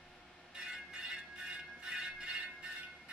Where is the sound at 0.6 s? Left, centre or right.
Centre.